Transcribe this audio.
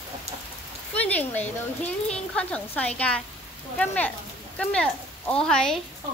歡迎嚟到軒軒昆蟲世界。今日我喺。